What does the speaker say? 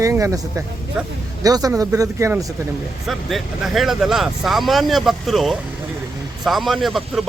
ಹೆಂಗೆ ಅನಿಸುತ್ತೆ ದೇವಸ್ಥಾನದ ಅಭಿವೃದ್ಧಿಗೆ? ಏನು ಅನಿಸುತ್ತೆ ನಿಮಗೆ? ಸರ್, ನಾ ಹೇಳೋದಲ್ಲ, ಸಾಮಾನ್ಯ ಭಕ್ತರು.